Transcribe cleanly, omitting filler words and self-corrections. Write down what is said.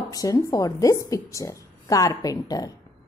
Option for this picture, carpenter.